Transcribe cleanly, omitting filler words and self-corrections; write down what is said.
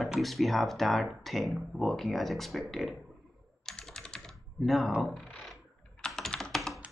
At least we have that thing working as expected. Now